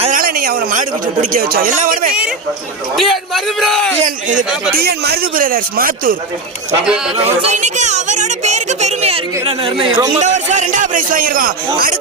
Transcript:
அதனால நீங்க அவரை மாடு பிடிக்க வச்சோம். எல்லா மாடுமே TN Marudhu brothers Mathur. So இன்னைக்கு அவரோட பேருக்கு பெருமையா இருக்கு. இந்த வருஷம் ரெண்டாவது பிரைஸ் வாங்கியிருக்கோம். அடுத்த.